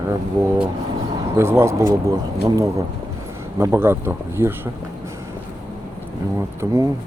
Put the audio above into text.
Бо без вас було б набагато гірше. От, тому.